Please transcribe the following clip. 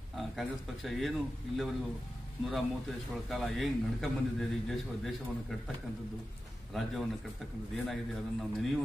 ಕಾಂಗ್ರೆಸ್ ಪಕ್ಷ ಏನು ಇಲ್ಲಿವರೆಗೂ 130 ವರ್ಷಗಳ ಕಾಲ ಏನು ನಡ್ಕೊಂಡ್ಬಂದಿದೆ, ಈ ದೇಶವನ್ನು ಕಟ್ತಕ್ಕಂಥದ್ದು, ರಾಜ್ಯವನ್ನು ಕಟ್ತಕ್ಕಂಥದ್ದು ಏನಾಗಿದೆ ಅದನ್ನು ನಾವು ನೆನೆಯುವ.